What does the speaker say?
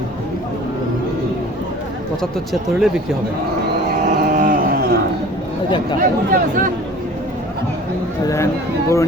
75-76 হলে বিক্রি হবে। এই যে একটা, এই দেখেন গরু।